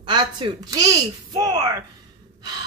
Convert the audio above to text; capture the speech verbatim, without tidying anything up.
Atu G four.